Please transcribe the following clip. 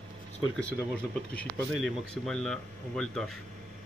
Сколько сюда можно подключить панелей, максимально вольтаж.